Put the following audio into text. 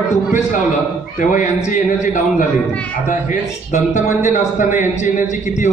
Toothpaste लावलं तेव्हा यांची एनर्जी डाऊन झाली होती. आता हेच दंतमंजन असताना यांची एनर्जी किती?